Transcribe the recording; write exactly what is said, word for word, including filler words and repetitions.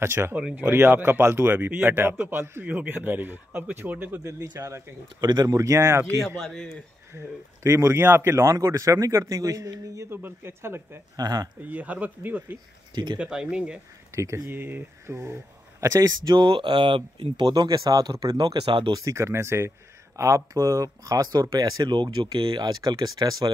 अच्छा, और, और ये आपका पालतू है अभी, पेट है? अब तो पालतू ही हो गया। Very good. आपको छोड़ने को दिल नहीं चाह रहा कहीं। और इधर मुर्गियां हैं आपकी? ये हमारे। तो ये मुर्गियां आपके लॉन को डिस्टर्ब नहीं करती कोई? नहीं नहीं नहीं, ये तो बल्कि अच्छा लगता है। हाँ हाँ। ये हर वक्त नहीं होती, ठीक है, इनका टाइमिंग है। ठीक है। ये तो अच्छा, इस जो इन पौधों के साथ और परिंदों के साथ दोस्ती करने से आप ख़ास तौर पे ऐसे लोग जो कि आजकल के स्ट्रेस वाले।